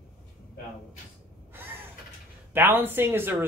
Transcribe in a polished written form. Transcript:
Balance. Balancing is a